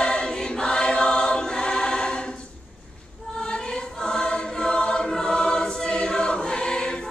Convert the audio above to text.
In my own land. But if unknown roads lead away.